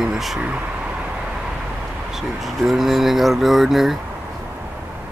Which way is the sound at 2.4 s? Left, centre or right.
Centre.